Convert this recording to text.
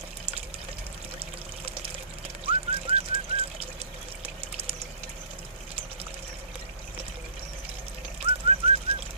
(no speech)